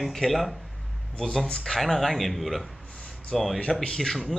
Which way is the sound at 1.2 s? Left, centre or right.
Centre.